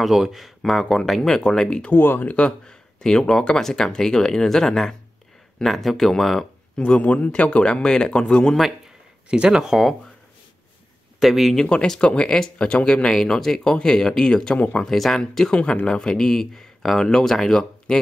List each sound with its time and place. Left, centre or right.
0.0 s speech: centre
2.0 s speech: left
2.3 s speech: centre
6.8 s speech: left
8.5 s a man's voice: centre
11.1 s speech: centre
11.5 s speech: centre
13.1 s speech: centre